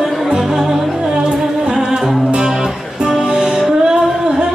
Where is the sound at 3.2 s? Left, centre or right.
Right.